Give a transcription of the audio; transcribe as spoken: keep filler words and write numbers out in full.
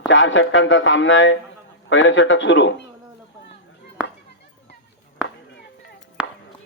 चार षटकांचा सामना आहे. पहिलं षटक सुरू.